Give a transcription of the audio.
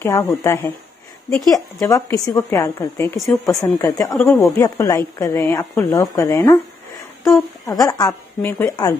क्या होता है। देखिए, जब आप किसी को प्यार करते हैं, किसी को पसंद करते हैं और अगर वो भी आपको लाइक कर रहे हैं, आपको लव कर रहे हैं ना, तो अगर आप में कोई